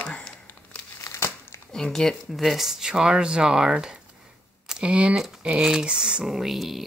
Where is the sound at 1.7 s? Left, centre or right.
Centre.